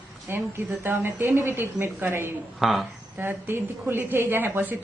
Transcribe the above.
એમ કીધું. તો અમે તેની બી ટ્રીટમેન્ટ કરાવી. તો તે ખુલ્લી થઈ જાય પછી.